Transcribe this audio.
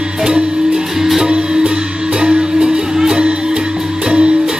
(no speech)